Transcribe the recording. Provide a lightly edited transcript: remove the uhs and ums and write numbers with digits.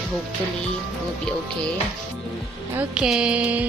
Hopefully, we'll be okay. Okay.